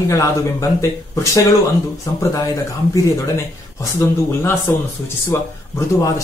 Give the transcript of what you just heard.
ಗಳಾದುವೆಂಬಂತೆ ವೃಕ್ಷಗಳು ಅಂದು ಸಂಪ್ರದಾಯದ ಗಾಂಭೀರ್ಯದೊಡನೆ ಹೊಸದೊಂದು ಉಲ್ಲಾಸವನ್ನು ಸೂಚಿಸುವ ಮೃದುವಾದ.